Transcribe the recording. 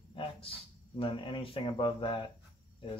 X, and then anything above that is